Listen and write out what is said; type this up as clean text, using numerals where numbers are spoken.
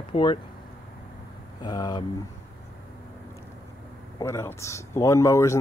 Airport. What else? Lawnmowers.